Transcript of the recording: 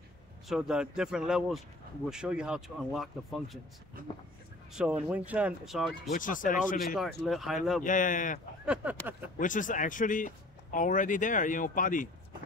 So the different levels will show you how to unlock the functions. So in Wing Chun, it's already, Which is it already actually start high level. Yeah. Which is actually already there in your body.